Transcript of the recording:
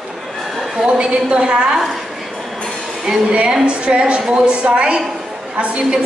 Fold it into half and then stretch both sides. As you can